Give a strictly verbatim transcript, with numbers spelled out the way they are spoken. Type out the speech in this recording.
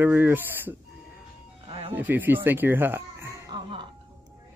Whatever you're, if, if you think you're hot. I'm hot.